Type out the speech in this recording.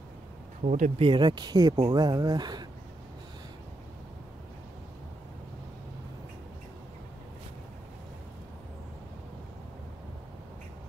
Phú tôbè rò khyé pô vè̤ vè̤.